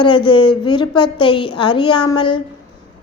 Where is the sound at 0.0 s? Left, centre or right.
Centre.